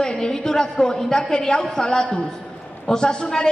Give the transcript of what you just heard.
Egiturazko indarkeria hau salatuz. Osasunaren.